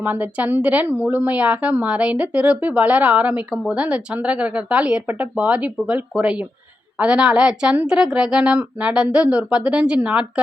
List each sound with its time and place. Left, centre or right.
0.0 s speech: right